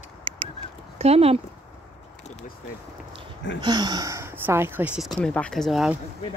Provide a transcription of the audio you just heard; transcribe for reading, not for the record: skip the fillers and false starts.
Come on. Cyclist is coming back as well.